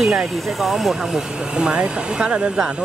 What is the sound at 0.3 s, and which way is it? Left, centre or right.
Speech, centre.